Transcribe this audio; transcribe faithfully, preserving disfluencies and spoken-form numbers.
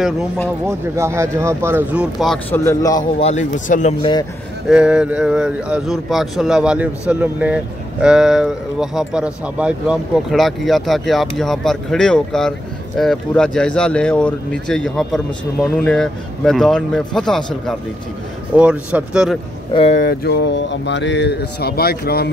रूमा वो जगह है जहाँ पर हजूर पाक सल्लल्लाहु अलैहि वसल्लम ने हजूर पाक सल्लल्लाहु अलैहि वसल्लम ने वहाँ पर सहाबा इकराम को खड़ा किया था कि आप यहाँ पर खड़े होकर पूरा जायज़ा लें, और नीचे यहाँ पर मुसलमानों ने मैदान में फ़तह हासिल कर ली थी। और सत्तर जो हमारे सहाबा इकराम।